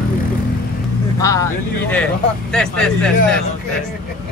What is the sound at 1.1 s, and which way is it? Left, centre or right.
Speech, centre.